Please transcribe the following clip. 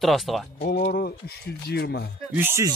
Турабыз, тууга? Болору 320. 300.